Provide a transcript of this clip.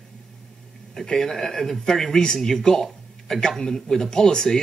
Okay, and the very reason you've got a government with a policy